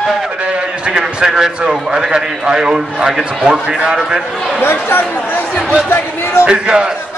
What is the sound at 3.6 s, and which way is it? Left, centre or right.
Speech, right.